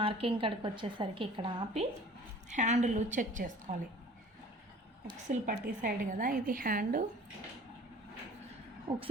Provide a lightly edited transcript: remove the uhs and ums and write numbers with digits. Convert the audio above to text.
Marking కాడికి వచ్చేసరికి ఇక్కడ ఆపి hand loose check చేసుకోవాలి. ఉక్సులు పట్టి సైడ్ కదా ఇది హ్యాండ్.